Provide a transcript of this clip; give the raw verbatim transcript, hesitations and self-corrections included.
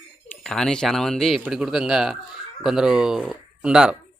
కానీ చాలా మంది ఇప్పటికి కూడా ఇంకా కొందరు ఉన్నారు.